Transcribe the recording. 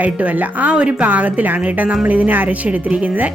ആയിട്ടുമല്ല, ആ ഒരു പാകത്തിലാണ് കേട്ടോ നമ്മൾ ഇതിനെ അരച്ചെടുത്തിരിക്കുന്നത്.